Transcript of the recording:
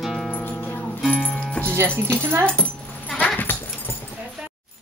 Did Jesse teach him that? Uh-huh.